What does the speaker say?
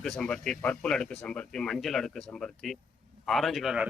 செம்பருத்தி, பர்பிள் அடுக்கு செம்பருத்தி, மஞ்சள் அடுக்கு செம்பருத்தி, ஆரஞ்சு கலர்.